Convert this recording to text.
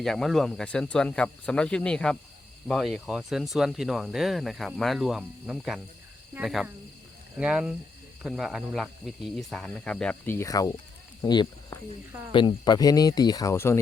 อยากมาร่วมกับเชิญชวนครับสำหรับคลิปนี้ครับบ่าวเอกขอเชิญชวนพี่น้องเด้อนะครับ มาร่วมน้ำกัน นะครับ งานเพิ่นว่าอนุรักษ์วิถีอีสานนะครับ แบบตีเข่าอีบ เป็นประเพณีตีเข่าช่วงนี้